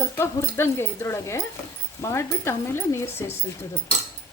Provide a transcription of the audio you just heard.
ಸ್ವಲ್ಪ ಹುರಿದಂಗೆ ಇದರೊಳಗೆ ಮಾಡಿಬಿಟ್ಟು ಆಮೇಲೆ ನೀರು ಸೇರಿಸೋಂಥದ್ದು.